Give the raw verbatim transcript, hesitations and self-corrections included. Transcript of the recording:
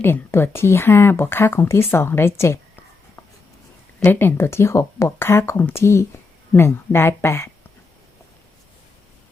เด่นตัวที่ห้าบวกค่าคงที่สองได้เจ็ด เลขเด่นตัวที่หกบวกค่าคงที่หนึ่งได้แปด